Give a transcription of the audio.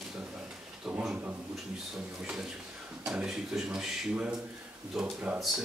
Tak dalej. To może Pan Bóg uczynić w swoim miłosierdziu. Ale jeśli ktoś ma siłę do pracy,